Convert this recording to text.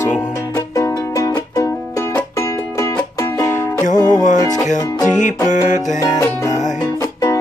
Sword. Your words cut deeper than a knife.